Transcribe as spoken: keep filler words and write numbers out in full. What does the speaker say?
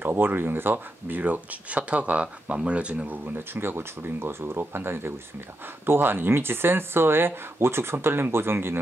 러버를 이용해서 밀어 셔터가 맞물려지는 부분의 충격을 줄인 것으로 판단이 되고 있습니다. 또한 이미지 센서의 우측 손떨림 보정 기능.